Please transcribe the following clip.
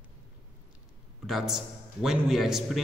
That when we are experiencing